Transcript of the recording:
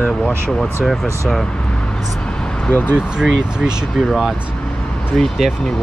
Washer whatsoever, so we'll do three. Three should be right. Three definitely.